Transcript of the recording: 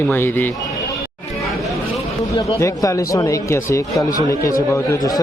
માહિતી. 4181, 4181 ભાવ થયો છે.